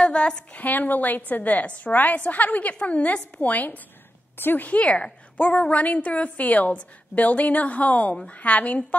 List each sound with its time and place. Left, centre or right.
0.0 s a sound: centre
0.5 s a woman's voice: left
4.4 s a woman's voice: left
4.6 s a woman's voice: left